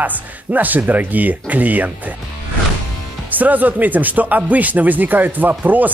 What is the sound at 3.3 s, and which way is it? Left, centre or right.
Speech, right.